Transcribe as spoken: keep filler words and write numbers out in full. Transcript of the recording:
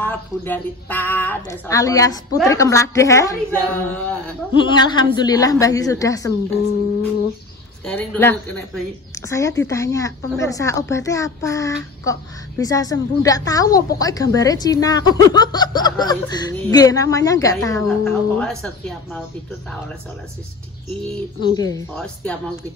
Bunda Rita, ada sapa? Alias Putri Kemladeh. Iya. Hmm, Alhamdulillah Mbah Yi sudah sembuh. Lah. Sekarang Dulu kena bayi. Saya ditanya pemirsa, obatnya apa? Kok bisa sembuh? Nggak tahu, pokoknya gambarnya Cina. Oh, ya jenenge ya. Nggih, namanya nggak tahu. Saya nggak tahu, pokoknya setiap mau tidur tak oles-oles sedikit. Nggih. Pokoknya setiap mau tidur.